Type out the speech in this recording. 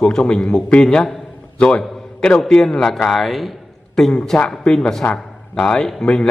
Xuống cho mình mục pin nhé. Rồi, cái đầu tiên là cái tình trạng pin và sạc. Đấy, mình.